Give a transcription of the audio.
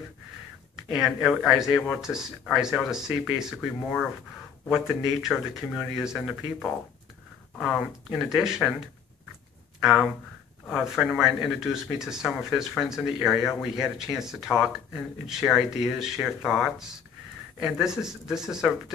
And I was able to see basically more of what the nature of the community is and the people. In addition, a friend of mine introduced me to some of his friends in the area. We had a chance to talk and share ideas, share thoughts. And this is